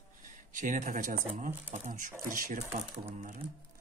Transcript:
Şeyine takacağız bunu. Bakın şu giriş yeri farklı bunların.